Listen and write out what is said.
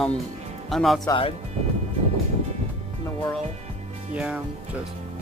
I'm outside in the world. Yeah, just.